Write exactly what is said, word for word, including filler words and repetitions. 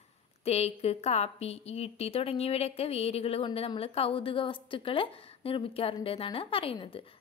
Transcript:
തേക്ക്, കാപ്പി, ഈട്ടി തുടങ്ങിയവയുടെയൊക്കെ വേരുകൾ കൊണ്ട് നമ്മൾ കൗതുക വസ്തുക്കൾ നിർമ്മിക്കാറുണ്ട് എന്നാണ് പറയുന്നത്.